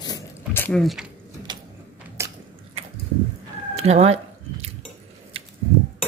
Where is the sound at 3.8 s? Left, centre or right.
Right.